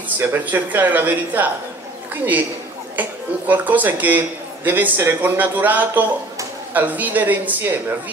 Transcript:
Per cercare la verità. Quindi è un qualcosa che deve essere connaturato al vivere insieme, al